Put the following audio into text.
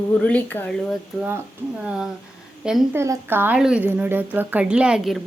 ಹುರುಳಿಕಾಳು ಅಥವಾ ಎಂತೆಲ್ಲ ಕಾಳು ಇದೆ ನೋಡಿ, ಅಥವಾ ಕಡಲೆ ಆಗಿರ್ಬೋದು.